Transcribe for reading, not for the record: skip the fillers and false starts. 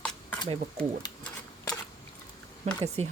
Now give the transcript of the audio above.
ใบบักกูด มันก็สิ